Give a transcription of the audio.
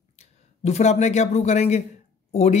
दूसरा आपने क्या प्रूव करेंगे, OD।